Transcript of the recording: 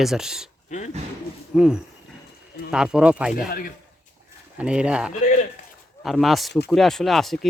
হাজার। তারপরও পাই না। মানে এরা আর মাছ পুকুরে আসলে আছে কি।